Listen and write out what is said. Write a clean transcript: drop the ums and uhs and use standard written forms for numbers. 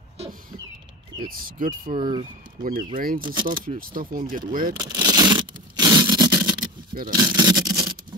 It's good for when it rains and stuff, your stuff won't get wet. Got a